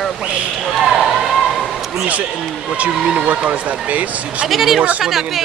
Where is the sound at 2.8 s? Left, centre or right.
Right.